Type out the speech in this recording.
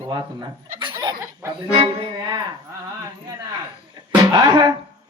వాసన. ఆహా.